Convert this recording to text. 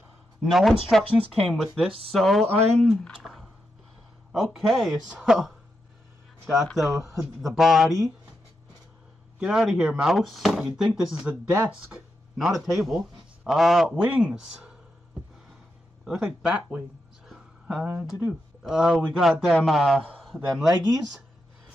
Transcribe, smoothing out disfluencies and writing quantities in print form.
No instructions came with this, so I'm... Okay, so... Got the body. Get out of here, mouse. You'd think this is a desk, not a table. Wings. They look like bat wings. We got them leggies.